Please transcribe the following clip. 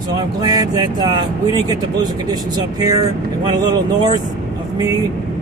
So I'm glad that we didn't get the blizzard conditions up here. It went a little north of me.